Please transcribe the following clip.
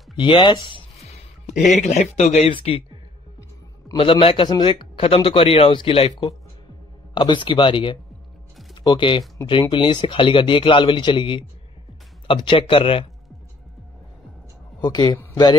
Yes, एक life तो गई उसकी। मतलब मैं कसम से खत्म तो कर ही रहा हूँ उसकी लाइफ को। अब इसकी बारी है। Okay, drink P ली, इससे खाली कर दी, एक लाल वाली चली गई। अब चेक कर रहा है। Okay, very.